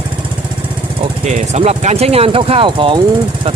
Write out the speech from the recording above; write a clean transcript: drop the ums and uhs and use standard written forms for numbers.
โอเคสำหรับการใช้งานคร่าวๆของส